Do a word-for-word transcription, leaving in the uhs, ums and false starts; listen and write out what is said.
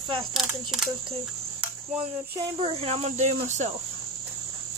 Fast I can shoot those two. One in the chamber, and I'm gonna do myself.